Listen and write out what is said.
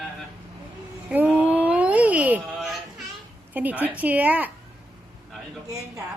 อุ้ย สนิทชิดเชื้อ ไหน เกงจ๋า